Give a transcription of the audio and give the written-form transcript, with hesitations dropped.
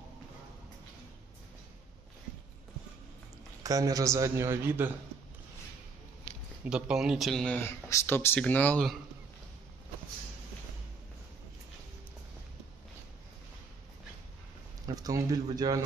Камера заднего вида. Дополнительные стоп-сигналы. Автомобиль в идеальном.